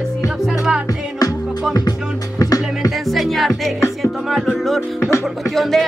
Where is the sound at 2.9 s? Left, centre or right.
Centre.